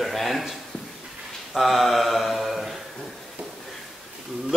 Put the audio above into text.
Hand,